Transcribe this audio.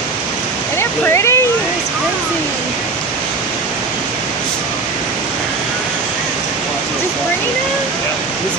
Isn't it pretty? It's crazy. Is this pretty now? Yeah. This